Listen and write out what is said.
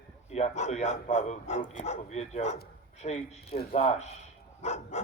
Jak to Jan Paweł II powiedział, przyjdźcie zaś.